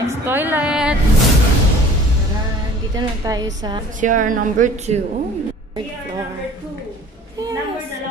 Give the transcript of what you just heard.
Toilet! Tara, dito na tayo sa CR number 2. Oh, third floor. Yes.